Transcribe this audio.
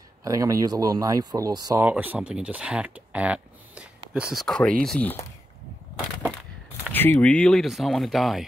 I think I'm going to use a little knife or a little saw or something and just hack at. This is crazy. The tree really does not want to die.